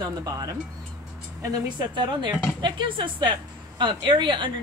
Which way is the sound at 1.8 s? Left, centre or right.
Right.